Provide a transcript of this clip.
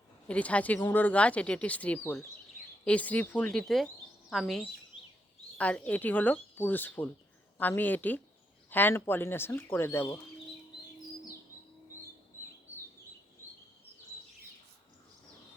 এটি ছাঁচি কুমড়োর গাছ, এটি একটি স্ত্রী ফুল। এই স্ত্রী ফুলটিতে আমি, আর এটি হলো পুরুষ ফুল, আমি এটি হ্যান্ড পলিনেশন করে দেব।